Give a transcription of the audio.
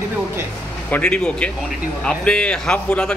भी okay. Quantity भी okay. Quantity. आपने हाफ बोला था।